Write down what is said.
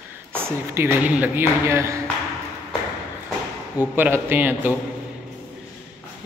Safety railing लगी हुई है। ऊपर आते हैं तो।